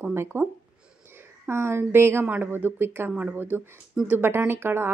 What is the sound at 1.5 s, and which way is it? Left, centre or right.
A woman's voice, right.